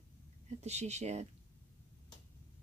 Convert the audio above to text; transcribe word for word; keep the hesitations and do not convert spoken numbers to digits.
At the she shed.